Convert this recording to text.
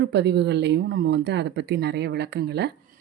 பதிவுகள்லையும் நம்ம வந்து அதை பற்றி நிறைய விளக்கங்களை.